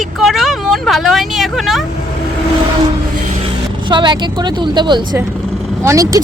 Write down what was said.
ঠিক করো, মন ভালো হয়নি এখনো। সব এক এক করে তুলতে বলছে। অনেক কিছু।